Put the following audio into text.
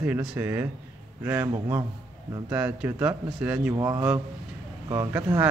Thì nó sẽ ra một ngồng, chúng ta chơi Tết nó sẽ ra nhiều hoa hơn. Còn cách thứ hai.